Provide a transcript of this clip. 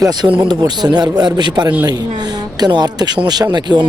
Class 7 পর্যন্ত পড়ছেন, আর বেশি পারেন নাই কেন? আর্থিক সমস্যা নাকি অন্য?